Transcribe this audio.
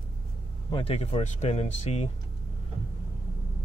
I'm going to take it for a spin and see.